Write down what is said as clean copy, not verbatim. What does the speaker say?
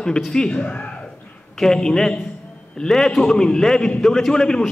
تنبت فيه كائنات لا تؤمن لا بالدولة ولا بالمجتمع.